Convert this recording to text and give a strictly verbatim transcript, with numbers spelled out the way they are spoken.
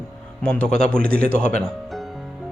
মন্দ কথা বলে দিলে তো হবে না।